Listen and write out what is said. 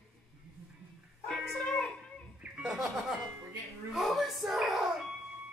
Help me, Sarah! We're getting room. Help me, Sarah!